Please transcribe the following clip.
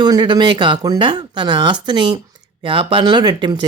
ఉండటమే కాకుండా తన ఆస్తిని వ్యాపారంలో రెట్టింపు.